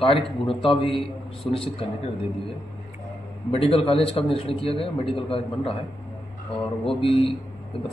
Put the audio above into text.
कार्य की गुणवत्ता भी सुनिश्चित करने के निर्देश दिए गए। मेडिकल कॉलेज का भी निरीक्षण किया गया। मेडिकल कॉलेज बन रहा है और वो भी।